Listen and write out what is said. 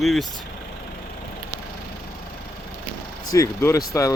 Можливість цих дорестайлингових.